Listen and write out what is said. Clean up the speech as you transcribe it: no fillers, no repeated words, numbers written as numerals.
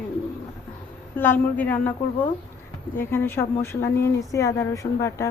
লাল মুরগি রান্না করব। যেখানে সব মশলা নিয়ে নিছি, আদা রসুন বাটা,